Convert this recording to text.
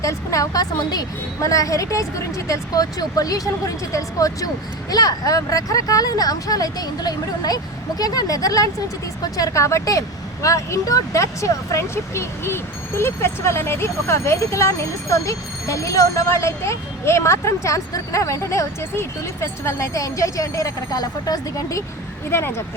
తెలుసుకునే అవకాశం ఉంది. మన హెరిటేజ్ గురించి తెలుసుకోవచ్చు, పొల్యూషన్ గురించి తెలుసుకోవచ్చు. ఇలా రకరకాలైన అంశాలు అయితే ఇందులో ఇమిడి ఉన్నాయి. ముఖ్యంగా నెదర్లాండ్స్ నుంచి తీసుకొచ్చారు కాబట్టి ఇండో డచ్ ఫ్రెండ్షిప్కి ఈ టులిప్ ఫెస్టివల్ అనేది ఒక వేదికలా నిలుస్తుంది. ఢిల్లీలో ఉన్న వాళ్ళైతే ఏ మాత్రం ఛాన్స్ దొరికినా వెంటనే వచ్చేసి ఈ టులిప్ ఫెస్టివల్ని అయితే ఎంజాయ్ చేయండి, రకరకాల ఫొటోస్ దిగండి. ఇదే నేను చెప్తాను.